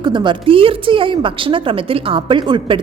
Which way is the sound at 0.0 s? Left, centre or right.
Centre.